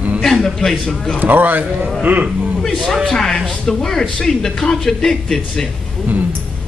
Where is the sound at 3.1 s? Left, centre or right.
Centre.